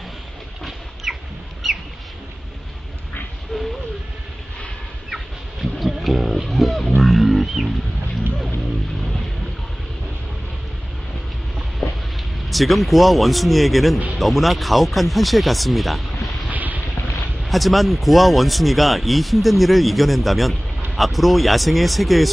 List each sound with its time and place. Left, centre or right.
1.1 s chicken: centre
1.6 s rodents: centre
3.5 s a sound: centre
5.1 s a sound: centre
7.0 s music: centre
11.8 s a sound: centre
12.4 s speech: centre
16.4 s boat: right
17.4 s speech: centre